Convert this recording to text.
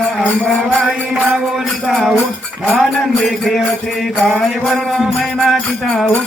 अंबाबाई माऊलीचा हो, आनंदे खेळते काय वर्ण महिमा तिचा हो.